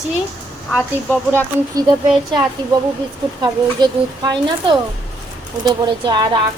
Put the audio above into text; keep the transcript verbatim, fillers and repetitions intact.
আতিফ বাবুর এখন খিদে পেয়েছে, আতিফ বাবু বিস্কুট খাবে, ওই যে দুধ খায় না তো উঠে পড়েছে। আর।